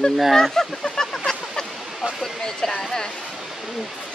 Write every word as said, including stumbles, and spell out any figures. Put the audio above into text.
ណា អរគុណមេច្រើនណា។